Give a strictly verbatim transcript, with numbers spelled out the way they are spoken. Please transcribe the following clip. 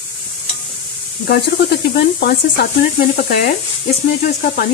गाजर को तकरीबन पाँच से सात मिनट मैंने पकाया है। इसमें जो इसका पानी।